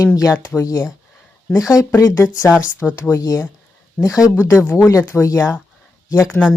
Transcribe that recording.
Ім'я Твоє, нехай прийде царство Твоє, нехай буде воля Твоя, як на